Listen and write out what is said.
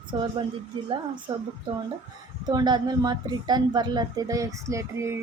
Sir ಬಂದಿದ್ದಿಲ್ಲ. So book ತೊಗೊಂಡಾದ್ಮೇಲೆ ಮತ್ತೆ return ಬರ್ಲತ್ತಿದ್ದ accelerator.